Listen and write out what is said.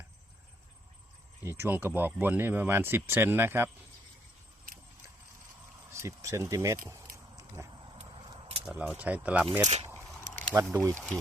นี่ช่วงกระบอกบนนี่ประมาณ 10 เซนนะครับ 10 เซนติเมตร นะ เราใช้ตลับเมตร วัดดูอีกที